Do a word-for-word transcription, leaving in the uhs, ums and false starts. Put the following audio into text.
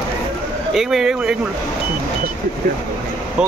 एक मिनट, एक मिनट, एक मिनट।